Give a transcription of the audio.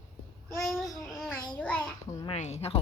ไม่มีของใหม่ด้วยอ่ะ ของใหม่ถ้าของ